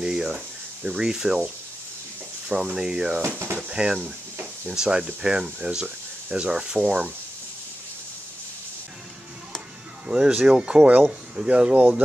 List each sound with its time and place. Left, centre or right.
0.0 s a sound: centre
0.9 s speech: centre
10.0 s speech: right